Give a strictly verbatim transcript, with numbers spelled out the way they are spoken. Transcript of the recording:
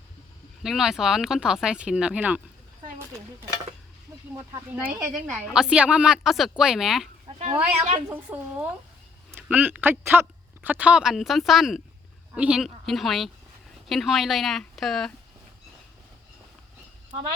เล็กหน่อยสอนคนเฒ่าใส่ฉินนะพี่น้อง ใส่มาเปลี่ยนที่ไหนเมื่อกี้มดทับยัง ไหนเฮ็ดจังไหน เอาเสียกมามัดเอาเสือกกล้วยไหม โอ้ยเอาขึ้นสูง มันเขาชอบเขาชอบอันสั้นๆอุ้ยเห็นเห็นหอย เห็นหอยเลยนะเธอ พอไหม